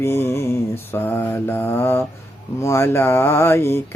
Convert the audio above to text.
সালাম আলাইকা।